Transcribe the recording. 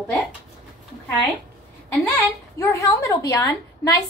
Bit, okay? And then your helmet will be on nice.